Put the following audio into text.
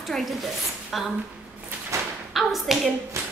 After I did this, I was thinking,